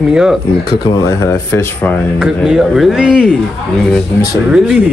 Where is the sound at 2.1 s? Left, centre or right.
Centre.